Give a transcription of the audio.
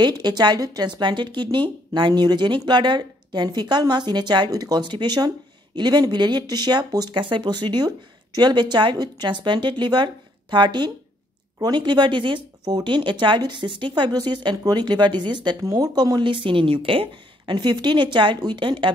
8. A child with transplanted kidney. 9. Neurogenic bladder. 10. Fecal mass in a child with constipation. 11. Biliary atresia post-Kasai procedure. 12. A child with transplanted liver. 13. Chronic liver disease. 14. A child with cystic fibrosis and chronic liver disease that more commonly seen in UK. And 15. A child with an